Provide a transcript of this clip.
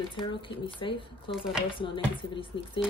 The tarot, keep me safe. Close our doors so no negativity sneaks in.